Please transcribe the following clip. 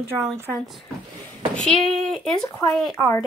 Drawing friends. She is a quiet artist.